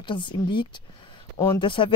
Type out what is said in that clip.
Dass es ihm liegt. Und deshalb